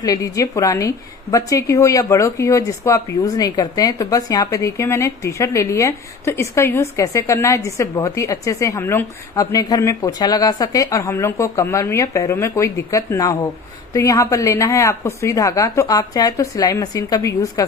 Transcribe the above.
ले लीजिए, पुरानी, बच्चे की हो या बड़ों की हो, जिसको आप यूज नहीं करते हैं। तो बस यहाँ पे देखिए मैंने एक टी शर्ट ले ली है। तो इसका यूज कैसे करना है जिससे बहुत ही अच्छे से हम लोग अपने घर में पोछा लगा सके और हम लोग को कमर में या पैरों में कोई दिक्कत ना हो। तो यहाँ पर लेना है आपको सुई धागा। तो आप चाहे तो सिलाई मशीन का भी यूज कर।